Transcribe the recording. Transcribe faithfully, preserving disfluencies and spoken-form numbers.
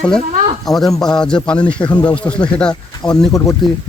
ফলে আমাদের যে পানি নিষ্কাশন ব্যবস্থা ছিল সেটা আমাদের নিকটবর্তী।